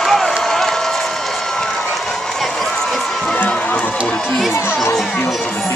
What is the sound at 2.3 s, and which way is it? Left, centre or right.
Run, centre.